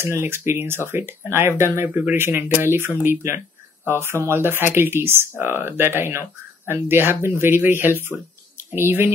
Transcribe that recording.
Experience of it, and I have done my preparation entirely from DeepLearn, from all the faculties that I know, and they have been very, very helpful. And even